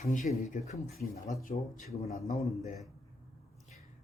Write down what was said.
당시에는 이렇게 큰 분이 나왔죠. 지금은 안 나오는데.